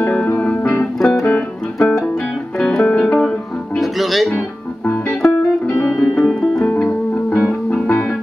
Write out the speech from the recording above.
Donc le ré.